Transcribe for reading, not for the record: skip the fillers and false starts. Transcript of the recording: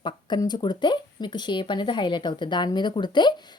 పక్క నుంచి కుడితే మీకు షేప్ అనేది హైలైట్ అవుతుంది. దాని మీద కుడితే.